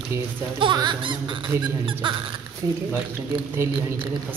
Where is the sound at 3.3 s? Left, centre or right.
Centre.